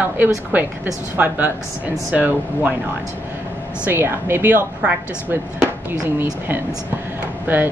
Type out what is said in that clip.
It was quick. This was $5, and so why not? So yeah, maybe I'll practice with using these pens. But